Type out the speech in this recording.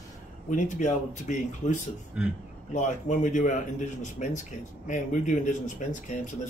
We need to be able to be inclusive. Like when we do our Indigenous men's camps, man, we do Indigenous men's camps and there's